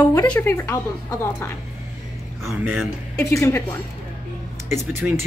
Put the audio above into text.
What is your favorite album of all time? Oh man. If you can pick one. It's between two.